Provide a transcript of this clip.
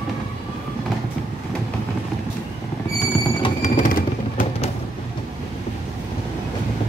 (no speech)